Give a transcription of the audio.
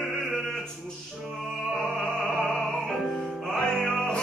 Zu schauen. Ah ja.